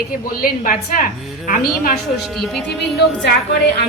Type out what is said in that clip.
ডেকে বললেন, বাছা, আমি মা ষষ্ঠী, পৃথিবীর লোক যা করে।